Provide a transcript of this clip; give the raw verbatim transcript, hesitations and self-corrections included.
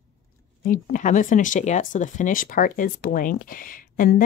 I haven't finished it yet, so the finished part is blank. And then